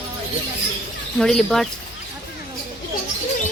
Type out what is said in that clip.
ನೋಡಿ ಇಲ್ಲಿ ಬರ್ಡ್ಸ್.